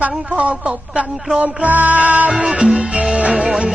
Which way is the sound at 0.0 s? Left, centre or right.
Right.